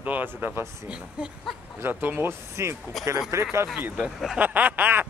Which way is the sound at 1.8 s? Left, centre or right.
Right.